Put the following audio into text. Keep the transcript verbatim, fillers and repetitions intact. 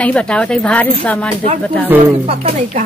नहीं बतावत है, भारी सामान बतावत। पता नहीं।